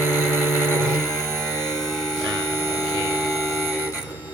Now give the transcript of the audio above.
โอเค